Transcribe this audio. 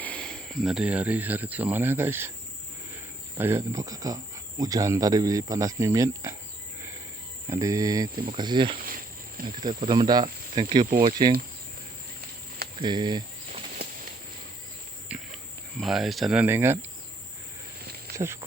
Jadi hari sehari tu mana guys. Taja baka ka ujan tadi bisi panas mimit. Jadi terima kasih ya. Kita kudah meda. Thank you for watching. Okay. Bye. Sana ingat. Subscribe.